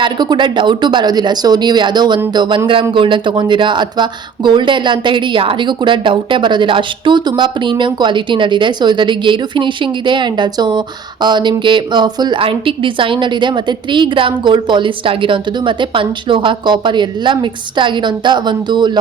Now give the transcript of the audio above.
ಯಾರಿಗೂ ಕೂಡ ಡೌಟು ಬರೋದಿಲ್ಲ. ಸೊ ನೀವು ಯಾವುದೋ ಒಂದು 1 ಗ್ರಾಮ್ ಗೋಲ್ಡನ್ನ ತೊಗೊಂಡಿರಾ ಅಥವಾ ಗೋಲ್ಡೇ ಇಲ್ಲ ಅಂತ ಹೇಳಿ ಯಾರಿಗೂ ಕೂಡ ಡೌಟೇ ಬರೋದಿಲ್ಲ. ಅಷ್ಟು ತುಂಬ ಪ್ರೀಮಿಯಂ ಕ್ವಾಲಿಟಿನಲ್ಲಿದೆ. ಸೊ ಇದರಲ್ಲಿ ಗೇರು ಫಿನಿಶಿಂಗ್ ಇದೆ ಆ್ಯಂಡ್ ಆಲ್ಸೋ ನಿಮಗೆ ಫುಲ್ ಆ್ಯಂಟಿಕ್ ಡಿಸೈನಲ್ಲಿದೆ ಮತ್ತು 3 gram gold polished ಆಗಿರೋವಂಥದ್ದು ಮತ್ತು ಪಂಚಲೋಹ, ಕಾಪರ್ ಎಲ್ಲ ಮಿಕ್ಸ್ಡ್ ಆಗಿರೋಂಥ ಒಂದು.